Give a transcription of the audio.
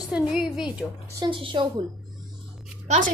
Nye video. Sindssygt sjov hund. Bare se.